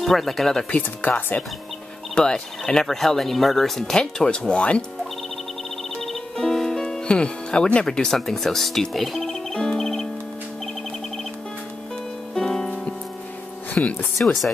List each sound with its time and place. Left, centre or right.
0.0 s speech: centre
0.7 s speech: left
2.1 s speech: centre
3.9 s speech: centre
5.9 s music: centre
7.1 s speech: left; by 9.7 s centre
9.8 s music: centre
12.4 s music: centre
12.6 s music: left
13.8 s speech: left
14.2 s speech: centre